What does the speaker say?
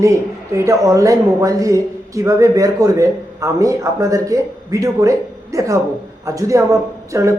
নেই। তো এটা অনলাইন মোবাইল দিয়ে কিভাবে বের করবেন আমি আপনাদেরকে ভিডিও করে দেখাবো। আর যদি আমার চ্যানেলে